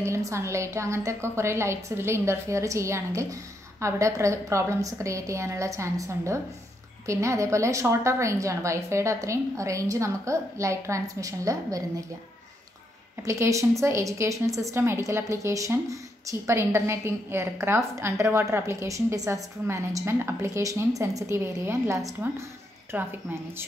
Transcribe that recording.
എന്തെങ്കിലും സൺലൈറ്റ് അങ്ങനത്തെ ഒക്കെ കുറേ ലൈറ്റ്സ് ഇതിൽ ഇന്റർഫിയർ ചെയ്യുകയാണെങ്കിൽ അവിടെ പ്രോബ്ലംസ് ക്രിയേറ്റ് ചെയ്യാനുള്ള ചാൻസ് ഉണ്ട്. പിന്നെ അതേപോലെ ഷോർട്ടർ റേഞ്ചാണ്, വൈഫൈയുടെ അത്രയും റേഞ്ച് നമുക്ക് ലൈറ്റ് ട്രാൻസ്മിഷനിൽ വരുന്നില്ല. Applications: educational system, medical application, cheaper internet in aircraft, under water application, disaster management, application in sensitive area and last one traffic management.